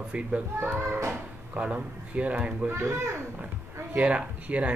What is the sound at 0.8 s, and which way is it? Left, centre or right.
Speech, right.